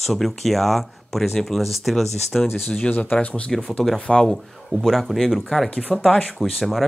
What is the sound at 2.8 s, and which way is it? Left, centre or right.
Speech, left.